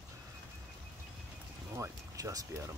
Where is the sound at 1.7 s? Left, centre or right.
Centre.